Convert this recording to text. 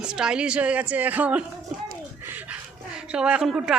Stylish হয়ে গেছে এখন সবাই, এখন খুব।